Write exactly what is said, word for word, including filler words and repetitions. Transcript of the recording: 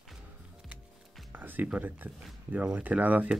Así por este, llevamos este lado hacia